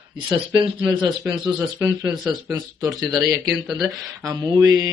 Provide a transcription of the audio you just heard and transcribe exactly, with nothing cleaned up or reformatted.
Suspense ಮೇಲೆ suspense, suspense ಮೇಲೆ suspense ತೋರಿಸಿದ್ದಾರೆ. ಯಾಕೆ ಅಂತಂದ್ರೆ ಆ ಮೂವಿ.